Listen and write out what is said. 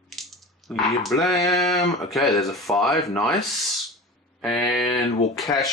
Blam. Okay, there's a 5. Nice. And we'll cash